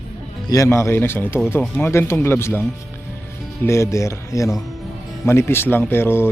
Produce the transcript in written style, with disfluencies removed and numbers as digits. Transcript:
Yan mga kainags, ito, mga gantong gloves lang. Leather, yan oh. Manipis lang pero